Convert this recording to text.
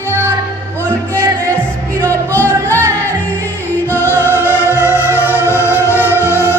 Porque respiro por la herida.